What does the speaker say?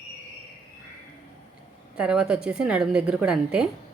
తర్వాత వచ్చేసి నడుము దగ్గర కూడా అంతే.